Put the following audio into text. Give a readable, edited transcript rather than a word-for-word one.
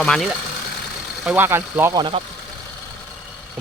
ประมาณนี้แหละ ไปว่ากันรอก่อนนะครับ